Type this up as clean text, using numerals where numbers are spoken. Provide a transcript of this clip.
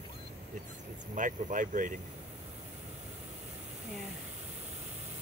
It's micro vibrating. Yeah.